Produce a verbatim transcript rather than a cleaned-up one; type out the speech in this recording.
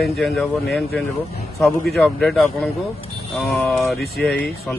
Change ହବ, name change ହବ, ସବୁ କିଛି ଅପଡେଟ୍ ଆପଣଙ୍କୁ ରିଷି ଭାଇ।